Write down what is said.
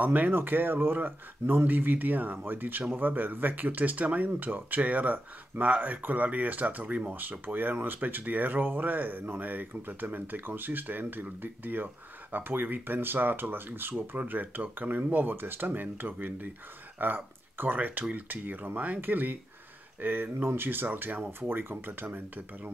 A meno che allora non dividiamo e diciamo, vabbè, il Vecchio Testamento c'era, ma quella lì è stato rimosso, poi è una specie di errore, non è completamente consistente, Dio ha poi ripensato il suo progetto con il Nuovo Testamento, quindi ha corretto il tiro, ma anche lì non ci saltiamo fuori completamente per un